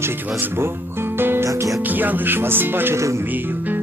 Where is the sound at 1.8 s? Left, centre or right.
Right.